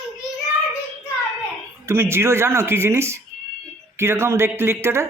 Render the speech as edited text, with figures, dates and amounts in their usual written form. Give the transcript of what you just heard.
তুমি জিরো জানো কি জিনিস? কীরকম দেখতে লিখতে ওটা?